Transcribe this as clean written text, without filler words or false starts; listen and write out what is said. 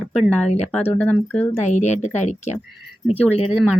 ഉണ്ടാവില്ല. അപ്പോൾ അതുകൊണ്ട് നമുക്ക് ധൈര്യമായിട്ട് കഴിക്കാം. എനിക്ക് ഉള്ളിയുടെ മണം.